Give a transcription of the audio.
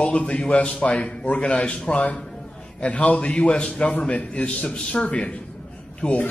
Of the U.S. by organized crime and how the U.S. government is subservient to a